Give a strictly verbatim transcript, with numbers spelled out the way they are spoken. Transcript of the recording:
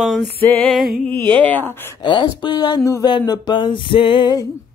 Pensée, yeah. Esprit renouvelle nos pensées.